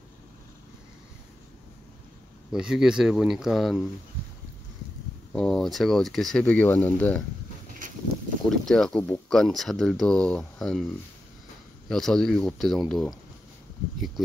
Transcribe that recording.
뭐 휴게소에 보니까 제가 어저께 새벽에 왔는데 고립돼 갖고 못 간 차들도 한 6, 7대 정도 있고요.